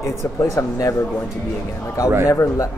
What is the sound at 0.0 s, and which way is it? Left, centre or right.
Speech, left.